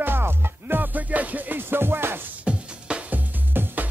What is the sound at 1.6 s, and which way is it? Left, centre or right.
Music, right.